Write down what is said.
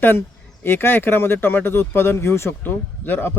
Ton एका एकरामध्ये टोमॅटोचं उत्पादन घेऊ शकतो. जर आपण.